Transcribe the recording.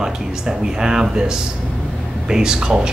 Lucky is that we have this base culture.